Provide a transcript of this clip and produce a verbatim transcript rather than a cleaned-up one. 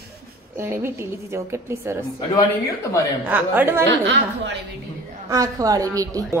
એણે વીંટી લીધી, જો કેટલી સરસ છે. અડવાની નહીં હો તમારે એમ. હા, અડવાની નહીં, હા. આંખવાળી વીંટી.